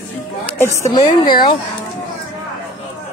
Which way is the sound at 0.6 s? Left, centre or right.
Centre.